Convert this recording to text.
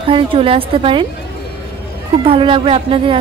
এখানে চলে আসতে পারেন, খুব ভালো লাগবে আপনাদের।